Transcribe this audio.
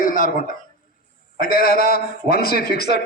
5.5 గుంట. అంటే నాయన once you fix.